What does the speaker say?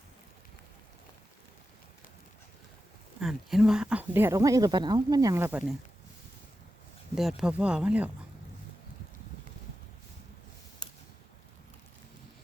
อ่านเห็นว่าเอ้าแดดออกมาอีกแล้วบัดเอ้ามันหยังละบัดเนี่ย แดดพอๆมาแล้ว